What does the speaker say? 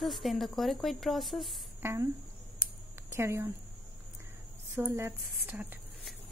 Then the coracoid process, and carry on. So let's start.